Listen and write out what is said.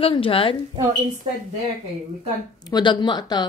Hanggang dyan? Oh, instead there, kay we can't. Madagma ta.